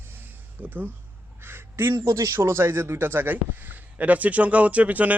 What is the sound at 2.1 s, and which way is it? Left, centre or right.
Speech, right.